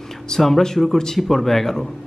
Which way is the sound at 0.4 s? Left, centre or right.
Centre.